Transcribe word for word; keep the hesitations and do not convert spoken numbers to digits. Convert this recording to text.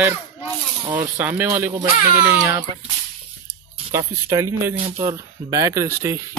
और सामने वाले को बैठने के लिए यहाँ पर काफ़ी स्टाइलिंग है। यहाँ पर बैक रेस्ट है।